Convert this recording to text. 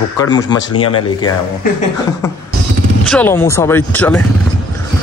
भुक्कड़ मछलियाँ मैं लेके आया हूँ। चलो मूसा भाई चले।